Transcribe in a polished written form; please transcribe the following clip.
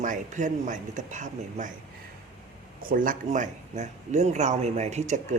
ม่ๆ เพื่อนใหม่มิตรภาพใหม่ๆ คนรักใหม่นะเรื่องราวใหม่ ๆ ที่จะเกิด